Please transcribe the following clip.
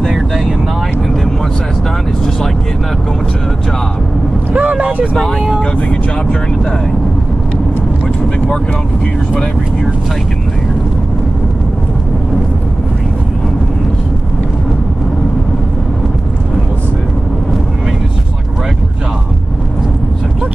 There day and night, and then once that's done, it's just like getting up, going to a job. You come home at night, you go do your job during the day, which would be working on computers, whatever you're taking there. We'll see. I mean, it's just like a regular job. Except